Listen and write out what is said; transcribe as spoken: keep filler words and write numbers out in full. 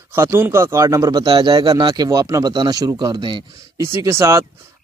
ख़ातून का card number बताया जाएगा, ना कि वो अपना बताना शुरू कर दें। इसी के साथ।